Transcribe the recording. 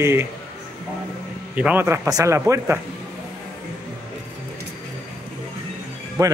Y vamos a traspasar la puerta. Bueno,